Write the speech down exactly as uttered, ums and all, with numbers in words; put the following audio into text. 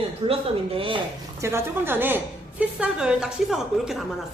블러썸인데 제가 조금 전에 새싹을 딱 씻어갖고 이렇게 담아놨어요.